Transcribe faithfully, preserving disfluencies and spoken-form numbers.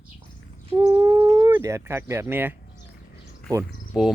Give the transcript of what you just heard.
อู้ยแดดคักแดดเนี่ย ปุ่นปู